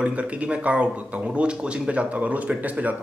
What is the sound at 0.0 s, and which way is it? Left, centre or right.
A man's voice, right.